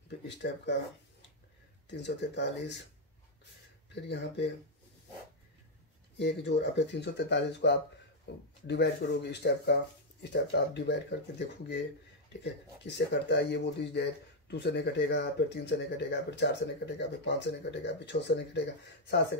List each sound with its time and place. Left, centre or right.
0.3 s speech: left
1.9 s speech: left
3.9 s speech: left
6.1 s speech: left